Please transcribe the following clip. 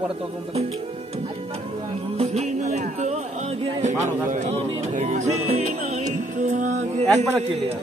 পরে তদন্ত। একবারে ক্লিয়ার।